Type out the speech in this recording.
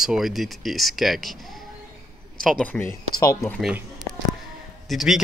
Dit is. Kijk. Het valt nog mee. Het valt nog mee. Dit weekend.